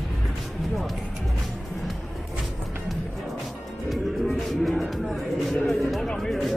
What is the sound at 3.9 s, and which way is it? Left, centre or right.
Music, centre.